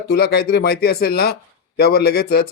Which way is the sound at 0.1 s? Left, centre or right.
Left.